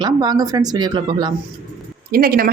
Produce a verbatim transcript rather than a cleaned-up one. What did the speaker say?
வாங்க ஃப்ரெண்ட்ஸ், வீடியோக்குள்ளே போகலாம். இன்றைக்கி நம்ம.